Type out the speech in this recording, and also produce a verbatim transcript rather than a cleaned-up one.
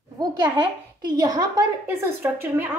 वो क्या है कि यहाँ पर इस स्ट्रक्चर में आप।